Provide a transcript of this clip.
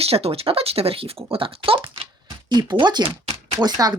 Точка, бачите верхівку? Отак, топ. І потім ось так.